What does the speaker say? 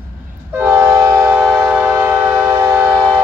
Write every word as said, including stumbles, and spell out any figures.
(no speech)